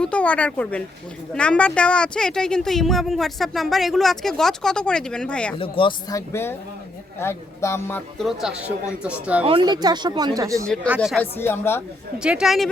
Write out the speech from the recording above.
দ্রুত অর্ডার করবেন। নাম্বার দেওয়া আছে, এটাই কিন্তু ইমো এবং হোয়াটসঅ্যাপ নাম্বার। এগুলো আজকে গজ কত করে দিবেন ভাইয়া? এগুলো গজ থাকবে একদম মাত্র 450 টাকা। Only 450। যে নেটটা দেখাইছি আমরা, যেটাই।